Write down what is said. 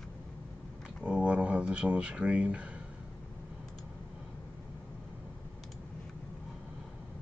Oh, I don't have this on the screen.